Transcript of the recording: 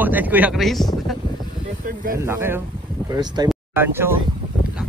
Ay, Kuya Chris. Ang laki oh. First time gancho. Laki.